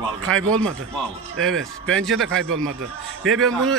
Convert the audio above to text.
Kaybolmadı. Vallahi. Evet, bence de kaybolmadı. Ve ben bunu